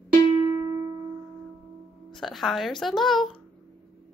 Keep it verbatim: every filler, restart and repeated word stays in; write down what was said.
Is that high or is that low?